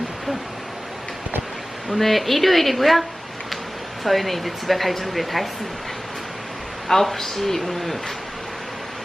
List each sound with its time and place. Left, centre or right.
1.9 s speech: centre
4.0 s speech: centre
6.8 s speech: centre